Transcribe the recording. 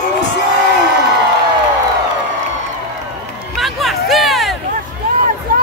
Manguaceiro!